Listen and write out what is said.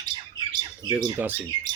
বেগুন তো আছেই।